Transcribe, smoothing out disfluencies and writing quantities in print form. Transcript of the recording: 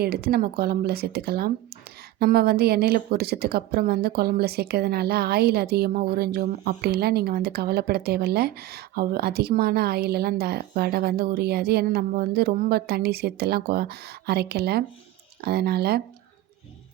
எடுத்து நம்ம குழம்புல சேர்த்துக்கலாம். நம்ம வந்து எண்ணெயில் பொரிச்சதுக்கு அப்புறம் வந்து குழம்புல சேர்க்கறதுனால ஆயில் அதிகமாக உறிஞ்சும் அப்படின்லாம் நீங்கள் வந்து கவலைப்பட தேவையில்ல. அதிகமான ஆயிலெல்லாம் இந்த வடை வந்து உரியாது. ஏன்னா நம்ம வந்து ரொம்ப தண்ணி சேர்த்துலாம் அரைக்கலை. அதனால்.